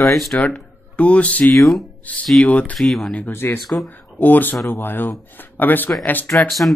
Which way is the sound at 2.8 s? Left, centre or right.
Centre.